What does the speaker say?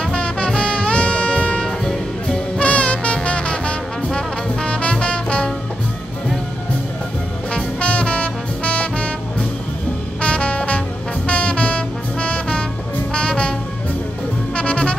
(no speech)